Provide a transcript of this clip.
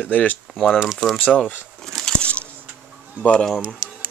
They just wanted them for themselves. But.